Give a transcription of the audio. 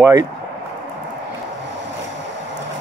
White.